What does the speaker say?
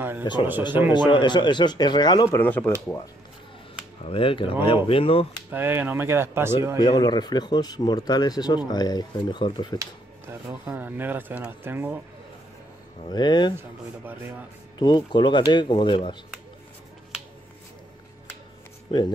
Eso es muy bueno. Eso es regalo, pero no se puede jugar. A ver, que lo vayamos viendo. Espera, que no me queda espacio. A ver, cuidado con los reflejos mortales esos. Ahí, ahí, ahí, mejor, perfecto. Esta roja, las negras todavía no las tengo. A ver. Está un poquito para arriba. Tú colócate como debas. Bien.